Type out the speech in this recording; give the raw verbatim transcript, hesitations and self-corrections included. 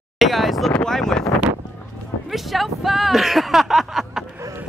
Hey guys, look who I'm with. Michelle Phan.